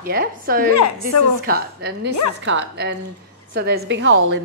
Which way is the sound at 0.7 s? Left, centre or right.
Left.